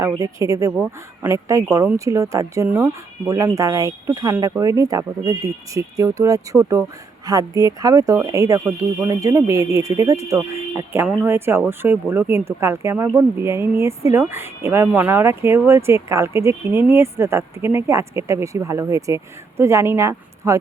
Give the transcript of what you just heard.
আর ওদের খেতে দেবো। অনেকটাই গরম ছিল, তার জন্য বললাম দাঁড়া একটু ঠান্ডা করে নিই, তারপর তোদের দিচ্ছি। যেহেতু ওরা ছোটো, হাত দিয়ে খাবে তো। এই দেখো দুই বোনের জন্য বেড়ে দিয়েছি, দেখেছো তো? আর কেমন হয়েছে অবশ্যই বলো কিন্তু। কালকে আমার বোন বিরিয়ানি নিয়ে এসেছিলো, এবার মনা ওরা খেয়ে বলছে কালকে যে কিনে নিয়ে এসেছিলো তার থেকে নাকি আজকেরটা বেশি ভালো হয়েছে। তো জানি না।